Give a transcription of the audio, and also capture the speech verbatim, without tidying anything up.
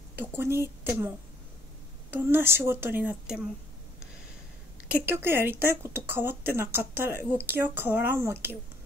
どこに行っても、どんな仕事になっても、結局やりたいこと変わってなかったら動きは変わらんわけよ。